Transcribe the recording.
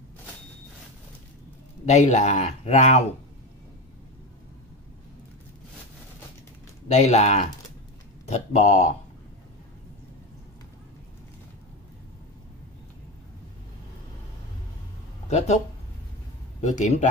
Đây là rau. Đây là thịt bò. Kết thúc. Tôi kiểm tra.